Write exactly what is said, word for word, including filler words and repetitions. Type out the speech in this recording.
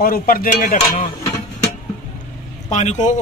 और ऊपर देंगे ढकना, पानी को।